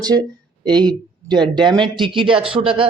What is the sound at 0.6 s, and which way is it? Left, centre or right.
A man's voice, centre.